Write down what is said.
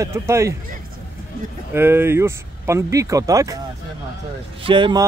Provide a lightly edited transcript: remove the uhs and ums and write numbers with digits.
Tutaj już pan Biko, tak? Siema, cześć. Siema.